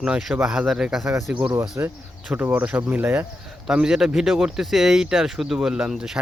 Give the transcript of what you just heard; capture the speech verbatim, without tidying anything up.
নয়শো বা হাজারের কাছাকাছি গরু আছে, ছোট বড় সব মিলাইয়া। তো আমি যেটা ভিডিও করতেছি এইটার শুধু বললাম যে।